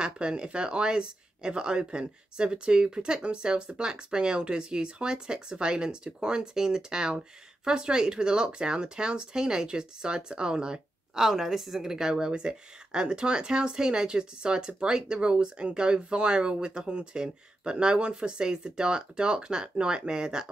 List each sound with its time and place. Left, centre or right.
0.0 s speech: right